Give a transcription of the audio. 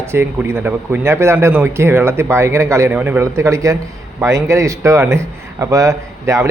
ചായയും കുടിക്കുന്നുണ്ട്. അപ്പോൾ കുഞ്ഞാപ്പി താണ്ടെ നോക്കിയേ വെള്ളത്തിൽ ഭയങ്കര കളിയാണ്. അവന് വെള്ളത്തിൽ കളിക്കാൻ ഭയങ്കര ഇഷ്ടമാണ്. അപ്പോൾ രാവിലെ.